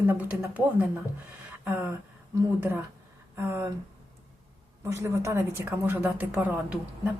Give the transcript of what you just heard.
Бути наповнена, мудра, можливо, та навіть, яка може дати пораду.